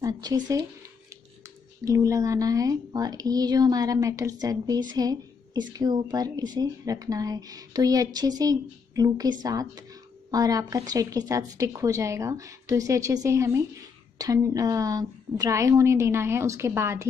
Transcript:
अच्छे से ग्लू लगाना है और ये जो हमारा metal stud base है इसके ऊपर इसे रखना है। तो ये अच्छे से ग्लू के साथ और आपका थ्रेड के साथ स्टिक हो जाएगा। तो इसे अच्छे से हमें ड्राई होने देना है, उसके बाद ही।